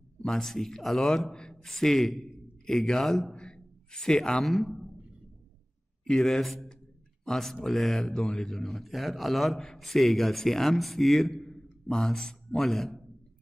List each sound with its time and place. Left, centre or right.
0.2 s a man's voice: centre
3.3 s a sound: centre
4.5 s a man's voice: centre
6.0 s a man's voice: centre